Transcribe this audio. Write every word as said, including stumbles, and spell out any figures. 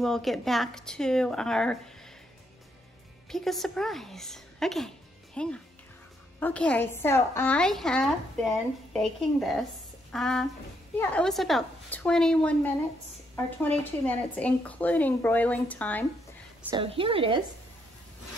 We'll get back to our Pica surprise. Okay, hang on. Okay, so I have been baking this. Uh, yeah, it was about twenty-one minutes or twenty-two minutes, including broiling time. So here it is.